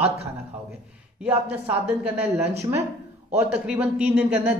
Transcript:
खाना खाओगे। ये आपने 7 दिन करना है लंच में और तकरीबन 3 दिन करना है।